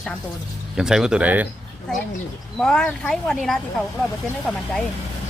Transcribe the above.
สามตัวนี่ เขียนใส่มือตัวใด ใส่บ่ไทยงวดนี้นะที่เขา100%เลยความมั่นใจ